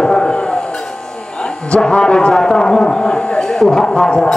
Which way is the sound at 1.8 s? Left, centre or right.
Centre.